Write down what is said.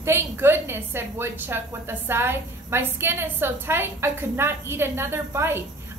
Thank goodness, said Woodchuck with a sigh. My skin is so tight I could not eat another bite.